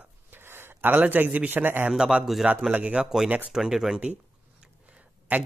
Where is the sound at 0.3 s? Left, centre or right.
Right.